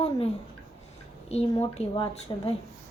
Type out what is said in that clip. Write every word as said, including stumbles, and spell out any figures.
ને એ મોટી વાત છે ભાઈ.